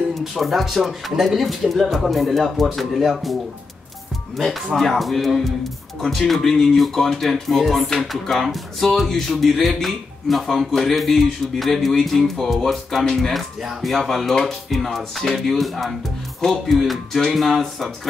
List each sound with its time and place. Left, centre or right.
0.4 s music: centre
4.7 s music: centre
13.1 s speech: centre
13.6 s music: centre